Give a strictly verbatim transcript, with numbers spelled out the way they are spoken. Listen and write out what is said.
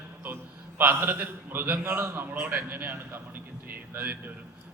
തോന്നും. അപ്പൊ അത്തരത്തിൽ മൃഗങ്ങൾ നമ്മളോട് എങ്ങനെയാണ് കമ്മ്യൂണിക്കേറ്റ് ചെയ്യുന്നതിന്റെ ഒരു.